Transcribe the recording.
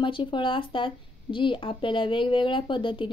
फळं असतात जी आपल्याला वेगवेगळ्या पद्धतीने.